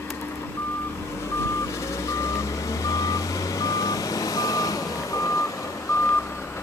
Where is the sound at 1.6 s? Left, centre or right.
Left.